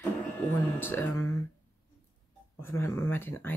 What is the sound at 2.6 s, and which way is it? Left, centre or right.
Speech, centre.